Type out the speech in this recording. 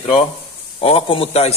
Ó, ó como tá.